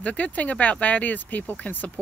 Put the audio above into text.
The good thing about that is people can support.